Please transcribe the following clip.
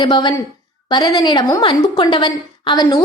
பரதனிடமும் அன்பு கொண்டவன். அவன்.